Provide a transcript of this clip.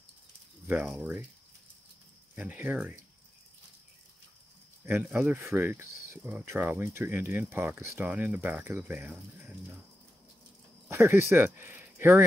Valerie, and Harry, and other freaks traveling to India and Pakistan in the back of the van. And like I said, Harry.